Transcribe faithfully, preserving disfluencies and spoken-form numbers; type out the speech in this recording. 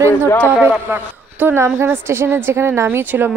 Train ধরতে হবে। তো নামখানা স্টেশনে যেখানে নামিয়েছিল।